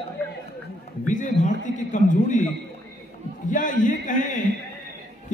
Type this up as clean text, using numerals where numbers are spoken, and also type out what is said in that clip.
विजय भारती की कमजोरी या ये कहें।